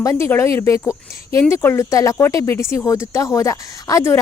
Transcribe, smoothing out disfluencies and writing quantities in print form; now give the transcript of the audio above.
ಸಂಬಂಧಿಗಳೋ ಇರಬೇಕು ಎಂದುಕೊಳ್ಳುತ್ತಾ ಲಕೋಟೆ ಬಿಡಿಸಿ ಓದುತ್ತಾ ಹೋದ. ಅದು.